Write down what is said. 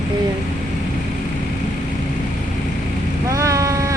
Ayan. Mga